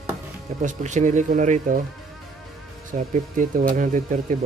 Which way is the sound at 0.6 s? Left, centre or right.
Right.